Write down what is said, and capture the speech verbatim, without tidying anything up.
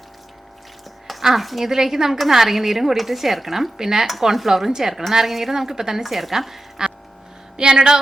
ആ ഇതിലേക്ക് നമുക്ക് നാരങ്ങ നീരും കൂടിയിട്ട് ചേർക്കണം, പിന്നെ കോൺഫ്ലവറും ചേർക്കണം. നാരങ്ങ നീര് നമുക്കിപ്പോൾ തന്നെ ചേർക്കാം. ഞാനിവിടെ.